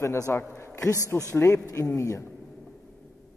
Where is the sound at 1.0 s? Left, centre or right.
Left.